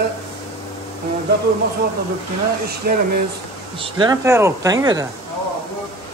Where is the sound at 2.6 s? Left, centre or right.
Right.